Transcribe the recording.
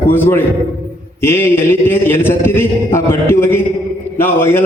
ಕೂಸ್ಗಳಿಗೆ, ಏ ಎಲ್ಲಿದ್ದೆ, ಎಲ್ಲಿ ಸತ್ತಿದಿ, ಆ ಬಟ್ಟಿ ಹೋಗಿ ನಾವು ಒಗೆಯಲ್ಲ.